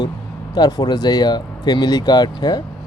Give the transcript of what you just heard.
তারপরে যাইয়া family card, হ্যাঁ।